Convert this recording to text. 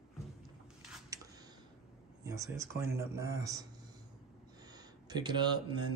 You see it's cleaning up nice. Pick it up and then